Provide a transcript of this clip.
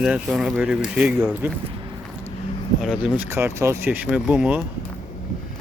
Sonra böyle bir şey gördüm. Aradığımız Kartalçeşme bu mu?